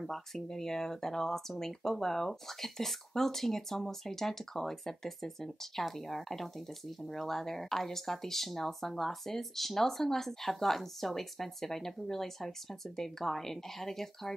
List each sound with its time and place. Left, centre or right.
0.0 s speech: centre